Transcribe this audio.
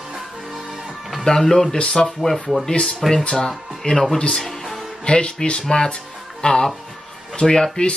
Download the software for this printer, you know, which is HP Smart app, to your PC.